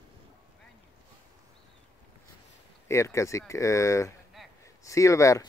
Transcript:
Érkezik Silver.